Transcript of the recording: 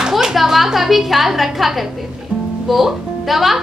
वो दवा का भी ख्याल रखा करते थे। वो दवा।